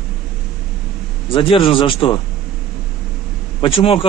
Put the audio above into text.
Задержан за что? Почему?